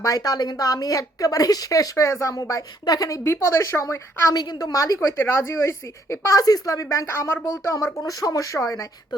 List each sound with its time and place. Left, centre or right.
0.0 s speech: left
2.3 s speech: left
3.2 s a woman's voice: left
4.4 s speech: left
4.9 s a woman's voice: left
6.9 s a woman's voice: left